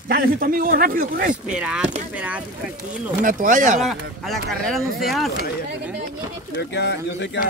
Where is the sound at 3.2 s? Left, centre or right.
Right.